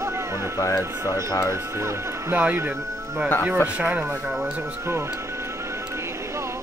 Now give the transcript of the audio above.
Wonder if I had star powers too. No, you didn't. But you were shining like I was. It was cool.